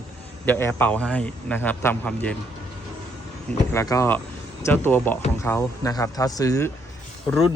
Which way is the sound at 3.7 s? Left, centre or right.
Centre.